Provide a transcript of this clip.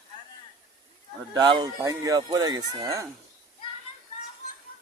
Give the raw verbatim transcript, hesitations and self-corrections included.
ডাল ভাঙ্গা পড়ে গেছে। হ্যাঁ।